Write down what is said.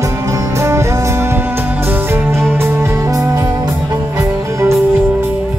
(no speech)